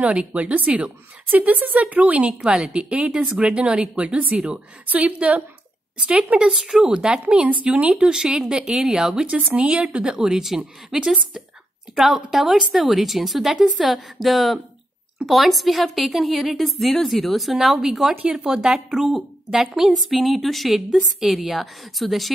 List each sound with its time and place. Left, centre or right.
0.0 s a woman's voice: right
2.4 s a woman's voice: centre
8.0 s a woman's voice: centre
10.0 s a woman's voice: centre